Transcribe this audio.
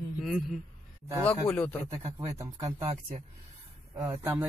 Глаголь отрок. Это как в этом, ВКонтакте. Там.